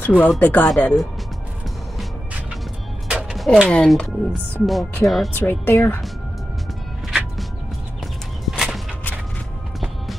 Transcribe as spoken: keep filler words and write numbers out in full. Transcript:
throughout the garden. And these more carrots right there.